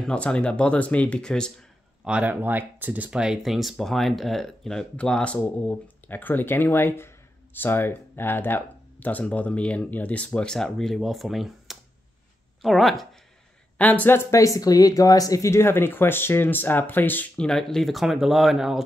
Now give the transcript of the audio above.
Not something that bothers me because I don't like to display things behind, glass or acrylic anyway. So that doesn't bother me, and this works out really well for me. All right. So that's basically it, guys. If you do have any questions, please, leave a comment below and I'll